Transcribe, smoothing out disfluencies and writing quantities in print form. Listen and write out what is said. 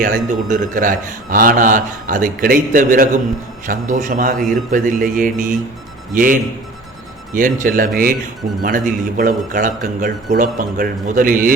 அலைந்து கொண்டிருக்கிறாய். ஆனால் அது கிடைத்த பிறகும் சந்தோஷமாக இருப்பதில்லையே நீ. ஏன் ஏன் செல்லமே உன் மனதில் இவ்வளவு கலக்கங்கள், குழப்பங்கள்? முதலில்.